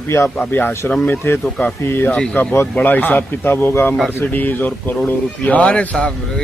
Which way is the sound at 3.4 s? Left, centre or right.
Left.